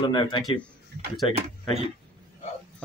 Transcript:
Now, thank you. You're taken. Thank you.